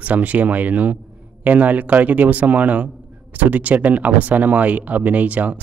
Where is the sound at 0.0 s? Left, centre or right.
Right.